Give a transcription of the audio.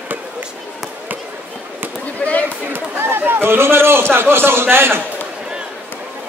Το νούμερο 881.